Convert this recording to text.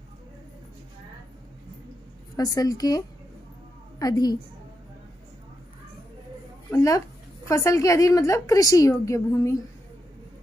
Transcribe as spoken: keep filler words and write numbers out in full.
फसल के अधीन मतलब फसल के अधीन मतलब कृषि योग्य भूमि।